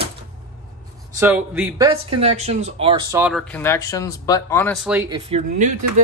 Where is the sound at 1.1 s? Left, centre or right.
Centre.